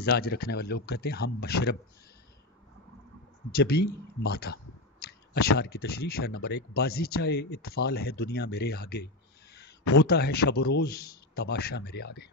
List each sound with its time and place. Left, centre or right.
0.0 s speech: left
3.5 s speech: left
5.0 s clicking: left
5.6 s speech: left
10.3 s speech: left
11.3 s speech: left